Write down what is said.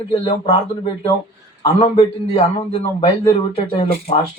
వెళ్ళాం, ప్రార్థన పెట్టాం, అన్నం పెట్టింది, అన్నం తిన్నాం. బయలుదేరి వచ్చే టైంలో పాస్టర్.